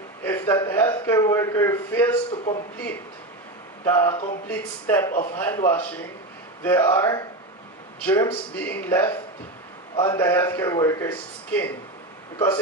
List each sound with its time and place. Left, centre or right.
0.2 s a man's voice: centre
2.3 s a man's voice: left
3.8 s a man's voice: centre
5.1 s a man's voice: left
5.4 s a man's voice: centre